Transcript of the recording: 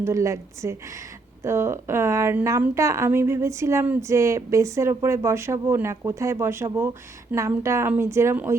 লাগছে। তো আর নামটা আমি ভেবেছিলাম যে বেসের ওপরে বসাবো না কোথায় বসাবো নামটা, আমি যেরম ওই।